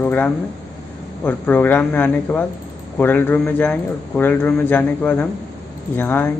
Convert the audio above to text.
Programme में, और programme में आने के बाद कोरल ड्रॉ में जाएंगे और कोरल ड्रॉ में जाने के बाद हम यहाँ आएंगे।